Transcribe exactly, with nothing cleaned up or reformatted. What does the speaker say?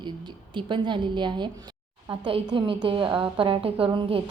ती पण झालेली आहे. आता इथे मी ते पराठे करून घेत.